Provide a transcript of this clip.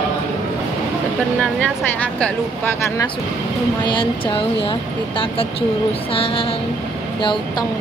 Sebenarnya saya agak lupa karena lumayan jauh ya. Kita ke jurusan Yautong